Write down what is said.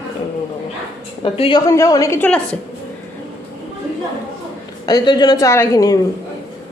তুই যখন যাও অনেকে চলে আসছে। আজ তোর জন্য চা রাখিনি আমি।